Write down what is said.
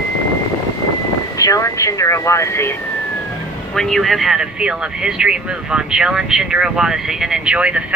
Jalan Cenderawasih. When you have had a feel of history, move on Jalan Cenderawasih and enjoy the